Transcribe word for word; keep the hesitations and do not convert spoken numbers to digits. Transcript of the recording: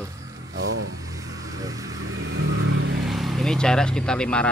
Oh. Ini jarak sekitar lima ratus.